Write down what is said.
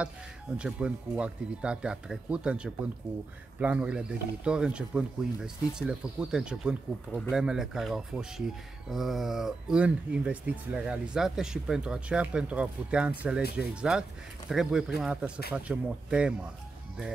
Începând cu activitatea trecută, începând cu planurile de viitor, începând cu investițiile făcute, începând cu problemele care au fost și în investițiile realizate și pentru aceea, pentru a putea înțelege exact, trebuie prima dată să facem o temă de